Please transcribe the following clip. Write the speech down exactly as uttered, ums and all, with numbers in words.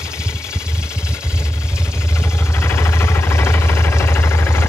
(no speech)